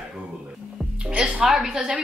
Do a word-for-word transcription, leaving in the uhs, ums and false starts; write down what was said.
Google it. It's hard because every.